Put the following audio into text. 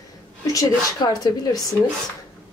3'e de çıkartabilirsiniz.